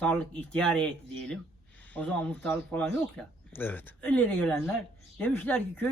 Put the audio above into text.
Muhtarlık ihtiyar heyeti diyelim. O zaman muhtarlık falan yok ya. Evet. İleri gelenler demişler ki köy